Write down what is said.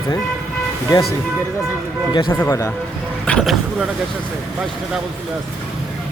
হ্যাঁ, gas gas আছে কয়টা? পুরোটা গ্যাস আছে, 22টা ডাবল চলে আছে।